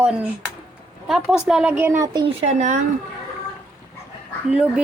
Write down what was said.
Tapos lalagyan natin siya ng lubi.